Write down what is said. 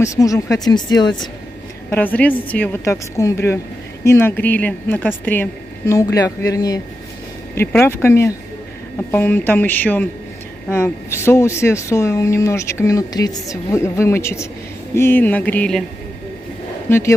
Мы с мужем хотим сделать, разрезать ее вот так, скумбрию, и на гриле, на костре, на углях, вернее, приправками. По-моему, там еще в соусе соевом немножечко, минут 30 вымочить и на гриле. Но это я